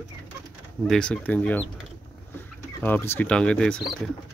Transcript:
देख सकते हैं जी आप इसकी टांगें देख सकते हैं।